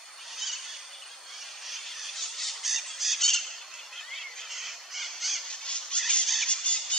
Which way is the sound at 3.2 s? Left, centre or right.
Centre.